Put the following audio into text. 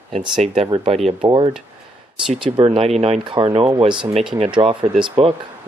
And saved everybody aboard. This YouTuber 99 Carnot was making a draw for this book.